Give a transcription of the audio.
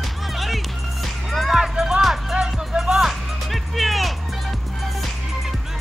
Come on, buddy. Come on, guys, get back. Jason, get back. Midfield.